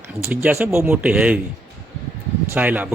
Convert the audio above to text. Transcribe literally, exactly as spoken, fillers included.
જગ્યા છે બહુ મોટી હેવી સાયલા.